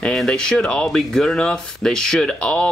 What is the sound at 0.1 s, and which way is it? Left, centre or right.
Speech, centre.